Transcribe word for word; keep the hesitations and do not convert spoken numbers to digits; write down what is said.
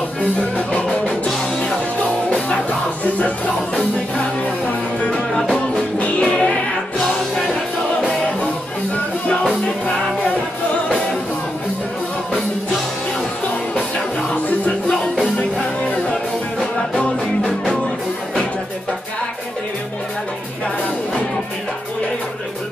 La dosis es dos, me cambia la dosis. Yeah, dos de la dosis, no me cambia la dosis. Dos, la dosis es dos, me cambia la número, la dosis es dos. Échate pa' acá que te veo muy alejada. Tú me la voy a yo revuelvo.